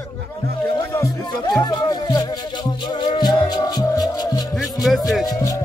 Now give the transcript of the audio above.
It's okay, it's okay. This message.